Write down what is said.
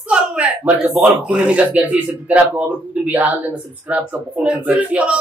Marka 100,000 ninkaas gaarsiiya subscribe-ka. Waa marka ugu dambeeya aan hadlayna, subscribe-ka 100,000 gaarsiiya.